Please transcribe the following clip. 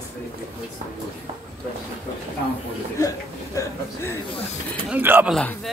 Gabla.